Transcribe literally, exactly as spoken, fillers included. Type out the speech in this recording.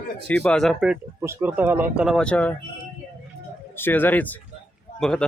ही बाजारपेठ पुष्कर तलाव तलावाच्या शेजारीच भरत.